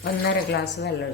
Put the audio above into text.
1.5 glass വെള്ളം.